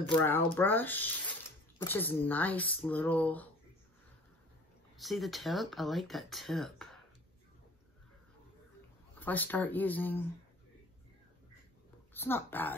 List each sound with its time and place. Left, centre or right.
0.1 s speech: centre
4.9 s speech: centre
9.2 s speech: centre
12.1 s speech: centre